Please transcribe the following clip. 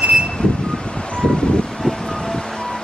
(no speech)